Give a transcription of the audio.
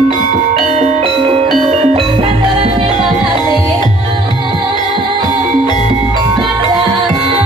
Tandurane.